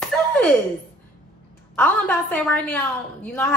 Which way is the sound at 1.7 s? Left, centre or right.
Centre.